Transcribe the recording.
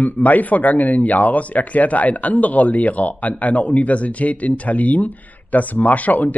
Im Mai vergangenen Jahres erklärte ein anderer Lehrer an einer Universität in Tallinn, dass Mascha und